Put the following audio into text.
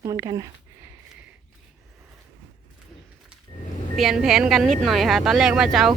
เหมือนกัน เปลี่ยนแผนกันนิดหน่อยค่ะ ตอนแรกว่าจะเอา